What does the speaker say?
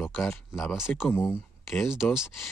Colocar la base común, que es 2,